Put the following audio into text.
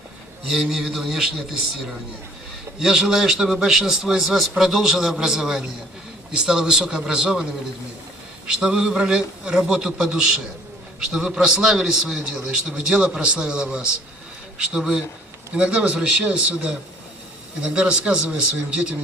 Я имею в виду внешнее тестирование. Я желаю, чтобы большинство из вас продолжило образование и стало высокообразованными людьми, чтобы вы выбрали работу по душе, чтобы вы прославили свое дело и чтобы дело прославило вас, чтобы иногда, возвращаясь сюда, иногда рассказывая своим детям.